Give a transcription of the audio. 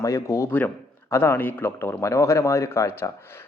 ഗോപുരം, അതാണ് ഈ ക്ലോക്ക് ടവർ. മനോഹരമായൊരു കാഴ്ച.